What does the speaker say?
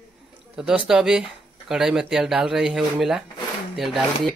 तो दोस्तों अभी कढ़ाई में तेल डाल रही है उर्मिला, तेल डाल दी।